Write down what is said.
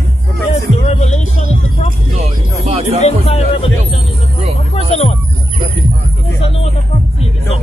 Yes, the revelation is the prophecy. No, the entire revelation is the prophecy. Of course I know what. Yes, I know what a prophecy is. No.